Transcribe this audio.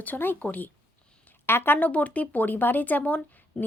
আলোচনাই করি। একান্নবর্তী পরিবারে যেমন।